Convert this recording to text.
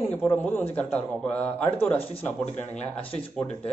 நீங்கள் போடும்போது கொஞ்சம் கரெக்டாக இருக்கும். அப்போ அடுத்த ஒரு அஸ்டிச் நான் போட்டுக்கிறேனுங்களேன். அஸ்டிச் போட்டுட்டு.